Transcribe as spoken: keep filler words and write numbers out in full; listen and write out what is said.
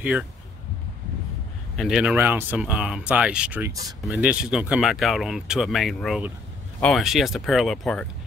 Here, and then around some um, side streets. And then she's gonna come back out onto a main road. Oh, and she has to parallel park.